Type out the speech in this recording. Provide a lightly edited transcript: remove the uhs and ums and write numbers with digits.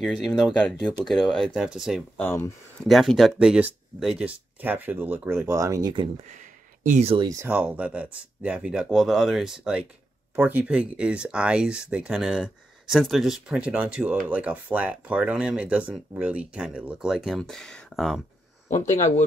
Even though we got a duplicate, I have to say, Daffy Duck, they just captured the look really well. I mean, you can easily tell that that's Daffy Duck. While the others, like Porky Pig, his eyes, they kind of, since they're just printed onto a flat part on him, it doesn't really kind of look like him. One thing I would